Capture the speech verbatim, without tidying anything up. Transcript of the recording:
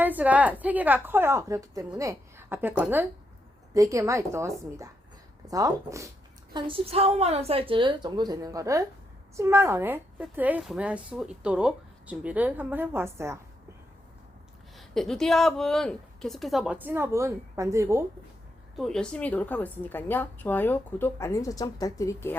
사이즈가 세 개가 커요. 그렇기 때문에 앞에 거는 네 개만 넣었습니다. 그래서 한 십사, 오만 원 사이즈 정도 되는 거를 십만 원에 세트에 구매할 수 있도록 준비를 한번 해보았어요. 네, 누디아 화분 계속해서 멋진 화분 만들고 또 열심히 노력하고 있으니까요. 좋아요, 구독, 알림 설정 부탁드릴게요.